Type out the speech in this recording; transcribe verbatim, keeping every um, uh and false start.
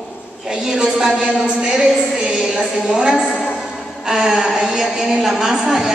Que allí lo están viendo ustedes, eh, las señoras, ah, ahí ya tienen la masa. Ya.